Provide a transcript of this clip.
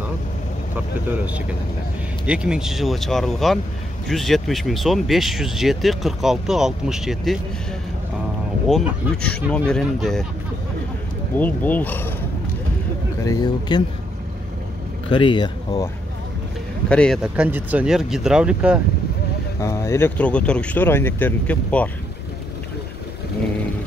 Тартып кете беребиз чекеден. 2000-жылы чыгарылган, 170 000 сом, 507 46 67 13 номеринде. Бул Корея экен. Корея, ооба. Кореяда кондиционер, гидравлика, электро көтөргүчтөр, айнектериники бар.